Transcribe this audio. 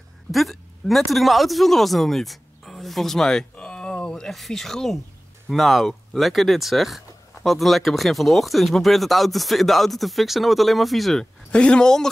Dit, net toen ik mijn auto filmde was het nog niet. Oh, volgens mij. Oh, wat echt vies groen. Nou, lekker dit zeg. Wat een lekker begin van de ochtend. Je probeert de auto te fixen en het wordt alleen maar viezer. Helemaal onder.